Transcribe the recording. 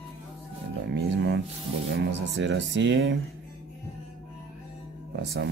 Es lo mismo, volvemos a hacer así. Pasamos.